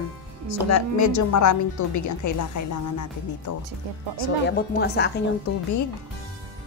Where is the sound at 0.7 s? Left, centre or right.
Left.